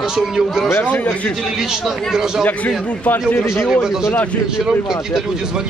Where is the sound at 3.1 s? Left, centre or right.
Left.